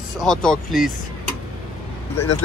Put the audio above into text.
Hotdog, please. Das